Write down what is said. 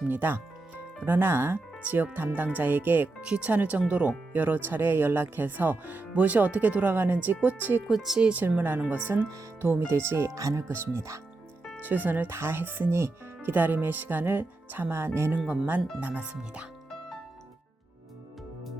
그러나 지역 담당자에게 귀찮을 정도로 여러 차례 연락해서 무엇이 어떻게 돌아가는지 꼬치꼬치 질문하는 것은 도움이 되지 않을 것입니다. 최선을 다했으니 기다림의 시간을 참아내는 것만 남았습니다.